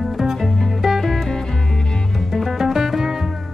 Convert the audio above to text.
(no speech)